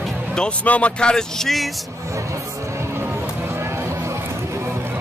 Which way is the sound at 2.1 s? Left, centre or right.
Right.